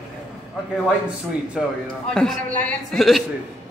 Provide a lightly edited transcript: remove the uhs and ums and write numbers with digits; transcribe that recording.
Okay, light and sweet too, you know. Oh, you want to light and sweet? Sweet.